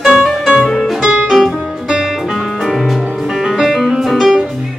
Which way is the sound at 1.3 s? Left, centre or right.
Centre.